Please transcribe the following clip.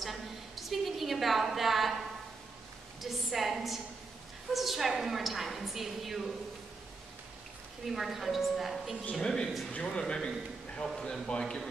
Just be thinking about that descent. Let's just try it one more time and see if you can be more conscious of that. Thank you. So maybe, do you want to maybe help them by giving